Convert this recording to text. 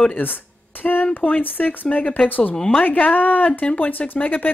Is 10.6 megapixels. My God, 10.6 megapixels.